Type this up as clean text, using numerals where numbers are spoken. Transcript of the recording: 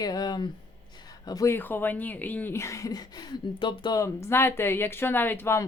Виховані. Тобто, знаєте, якщо навіть вам